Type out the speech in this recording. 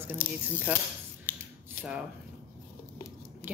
Gonna need some cups. So.